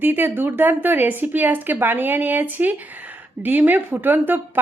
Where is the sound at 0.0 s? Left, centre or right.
Right.